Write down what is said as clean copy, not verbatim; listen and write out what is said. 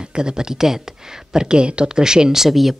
Que de petitet, perquè tot creixent s'havia.